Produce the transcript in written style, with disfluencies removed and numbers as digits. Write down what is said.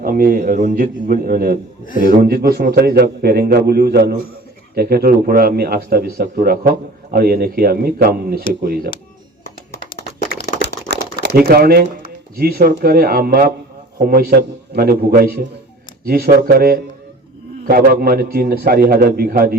আমি ৰঞ্জিত বুলি, মানে ৰঞ্জিত বসুমতাৰী, যাক পেৰেংগা বুলিও জানো, তেখেতৰ ওপৰত আমি আস্থা বিশ্বাসটো ৰাখক আৰু এনেকৈ আমি কাম নিশ্চয় কৰি যাম। সেইকাৰণে যি চৰকাৰে আমাক সমস্যাত মানে ভোগাইছে, যি চৰকাৰে কাৰোবাক মানে 3-4 হাজাৰ বিঘা দি।